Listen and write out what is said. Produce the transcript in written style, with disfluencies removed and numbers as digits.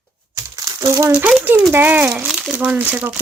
요건 팬티인데 이거는 제가.